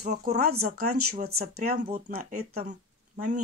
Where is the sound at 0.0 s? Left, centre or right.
Right.